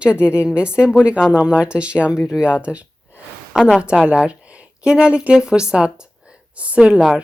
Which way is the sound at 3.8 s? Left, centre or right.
Right.